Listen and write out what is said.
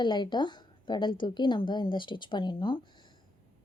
லைட்டாக பெடல் தூக்கி நம்ம இந்த ஸ்டிச் பண்ணிடணும்.